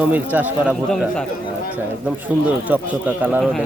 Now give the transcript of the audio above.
জমির চাষ করা ভুট্টা। জমির চাষ। আচ্ছা, একদম সুন্দর চকচকা কালারও।